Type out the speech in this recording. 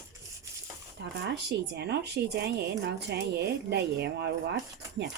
ဒါကရှေ့ခြမ်းနော်ရှေ့ခြမ်းရယ်နောက်ခြမ်းရယ်လက်ရယ်မတို့ကညှပ်။